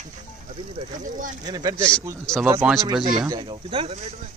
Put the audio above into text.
5:15 बज गया।